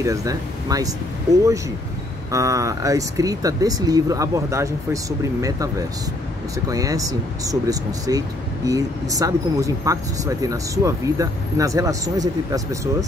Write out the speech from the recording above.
Né? Mas hoje a escrita desse livro, a abordagem foi sobre metaverso. Você conhece sobre esse conceito e sabe como os impactos que isso vai ter na sua vida e nas relações entre as pessoas?